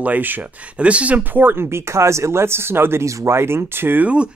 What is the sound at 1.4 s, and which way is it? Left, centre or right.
Speech, right.